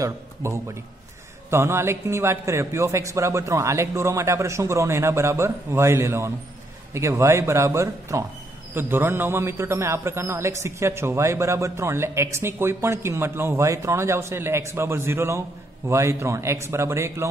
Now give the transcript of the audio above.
બહુપદી. તો આનો આલેખની વાત કરીએ, પી ઓફ એક્સ બરાબર 3. આલેખ દોરવા માટે આપણે શું કરવાનું? એના બરાબર વાય લઈ લેવાનું, એટલે કે વાય બરાબર 3. તો ધોરણ 9માં મિત્રો તમે આ પ્રકારનો આલેખ શીખ્યા છો. વાય બરાબર 3 એટલે એક્સની કોઈ પણ કિંમત લઉં, વાય 3 જ આવશે. એટલે એક્સ બરાબર 0 લઉં, વાય 3, એક્સ બરાબર 1 લઉં.